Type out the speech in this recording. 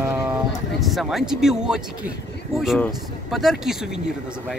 Эти самые антибиотики. В общем, подарки и сувениры называются.